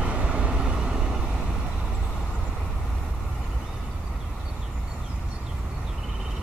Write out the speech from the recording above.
(no speech)